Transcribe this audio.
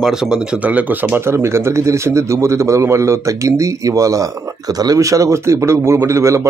మాట సంబంధించిన ధరల యొక్క సమాచారం మీకు అందరికీ తెలిసింది. దుమ్ముతీత మొదలు మాటలో తగ్గింది ఇవాళ. ఇక ధరల విషయానికి వస్తే ఇప్పుడు 3 మండీలు వేలం.